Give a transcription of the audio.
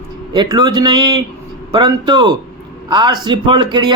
એટલું જ નહીં, પરંતુ આ શ્રીફળ કેડિયા.